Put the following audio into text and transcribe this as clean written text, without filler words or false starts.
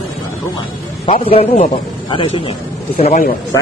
Rumah. Apa sekarang rumah, Pak? Ada isunya. Isu apanya, Pak?